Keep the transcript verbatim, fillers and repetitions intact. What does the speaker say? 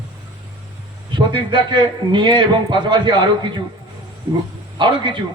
সতীশদাকে নিয়ে এবং পাশাপাশি আরো কিছু আরো কিছু।